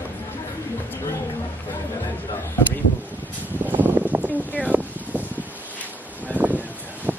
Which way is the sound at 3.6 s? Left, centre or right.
Right.